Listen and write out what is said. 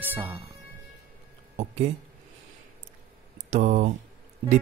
Sa. Ok. To.